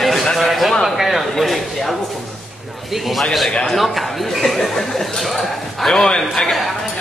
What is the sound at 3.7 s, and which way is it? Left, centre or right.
A man's voice, centre.